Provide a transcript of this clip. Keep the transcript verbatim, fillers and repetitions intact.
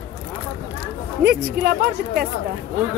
Necha kilo bor bittasida?